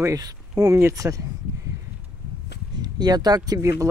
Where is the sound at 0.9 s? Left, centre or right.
Right.